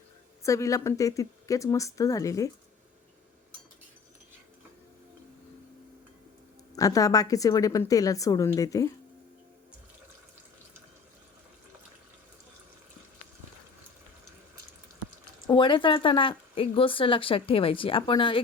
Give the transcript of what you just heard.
चवीला पण ते तितकेच मस्त झालेले. आता बाकीचे वडे पण तेलात सोडून देते. वडे तळताना एक गोष्ट लक्षात ठेवायची, आपण एक